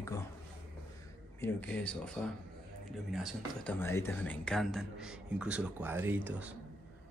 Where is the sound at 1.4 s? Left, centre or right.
Centre.